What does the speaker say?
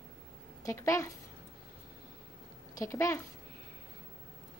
Take a bath. Take a bath.